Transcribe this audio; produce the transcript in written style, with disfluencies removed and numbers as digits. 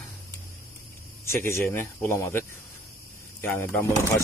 Çekeceğini bulamadık. Yani ben bunu